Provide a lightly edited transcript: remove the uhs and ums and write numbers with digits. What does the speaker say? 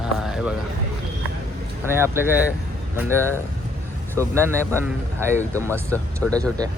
हा, हे बघा. आणि आपल्या काय म्हणजे शोभणार नाही, पण आहे एकदम मस्त छोट्या छोट्या.